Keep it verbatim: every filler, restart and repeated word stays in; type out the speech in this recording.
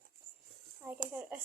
Arkadaşlar.